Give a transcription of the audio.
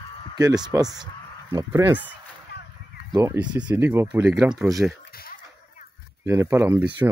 Quel espace, mon prince. Donc ici, c'est uniquement pour les grands projets. Je n'ai pas l'ambition.